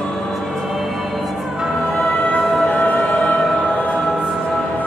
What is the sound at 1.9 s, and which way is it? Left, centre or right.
Music, left.